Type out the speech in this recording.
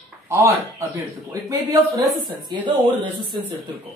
R அப்படி எடுத்துக்கோ. It may be of resistance, ஏதோ ஒரு ரெசிஸ்டன்ஸ் எடுத்திருக்கோம்.